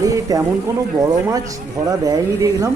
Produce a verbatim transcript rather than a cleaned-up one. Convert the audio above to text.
তেমন কোনো বড় মাছ ধরা দেয়নি দেখলাম।